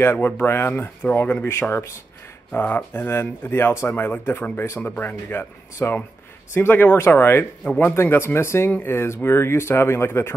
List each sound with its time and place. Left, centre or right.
0.0 s speech: left
7.6 s speech: centre
7.9 s speech: left